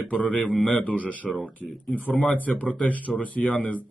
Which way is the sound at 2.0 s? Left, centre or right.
Left.